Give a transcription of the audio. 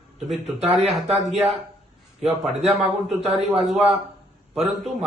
तुम्ही तुतारी हातात घ्या किंवा पडद्यामागून तुतारी वाजवा, परंतु.